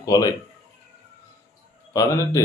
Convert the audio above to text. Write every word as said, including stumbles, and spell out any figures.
கொலை. பதினெட்டு.